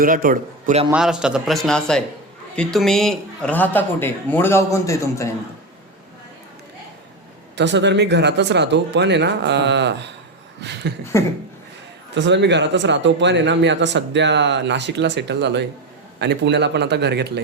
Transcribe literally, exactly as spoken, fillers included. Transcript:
राठोड, पुऱ्या महाराष्ट्राचा प्रश्न असा आहे की तुम्ही राहता कुठे, मूळ गाव कोणतं आहे तुमचं नेमकं? तसं तर मी घरातच राहतो, पण आहे ना अं, तसं तर मी घरातच राहतो, पण आहे ना, मी आता सध्या नाशिकला सेटल झालो आहे आणि पुण्याला पण आता घर घेतलं आहे.